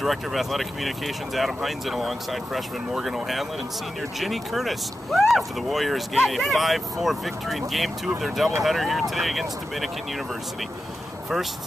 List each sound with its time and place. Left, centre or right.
0.0 s speech: centre